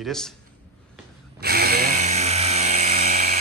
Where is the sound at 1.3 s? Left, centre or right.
Right.